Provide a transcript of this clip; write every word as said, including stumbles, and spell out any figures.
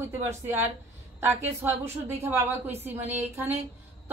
কইতে পারছি। আর তাকে ছয় বছর দেখে বাবা কইছি, মানে এখানে।